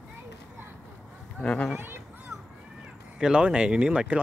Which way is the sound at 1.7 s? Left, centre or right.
Right.